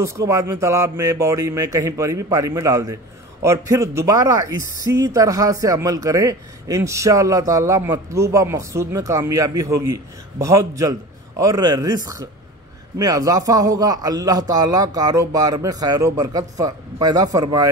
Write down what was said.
उसको बाद में तालाब में, बॉडी में, कहीं पर भी पानी में डाल दे और फिर दोबारा इसी तरह से अमल करें। इंशाअल्लाह ताला मतलूबा मकसूद में कामयाबी होगी बहुत जल्द और रिज़्क़ में इज़ाफ़ा होगा। अल्लाह ताला कारोबार में खैर बरकत पैदा फरमाए।